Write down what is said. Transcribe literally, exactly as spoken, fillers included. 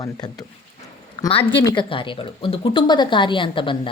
ಅಂಥದ್ದು. ಮಾಧ್ಯಮಿಕ ಕಾರ್ಯಗಳು, ಒಂದು ಕುಟುಂಬದ ಕಾರ್ಯ ಅಂತ ಬಂದಾಗ.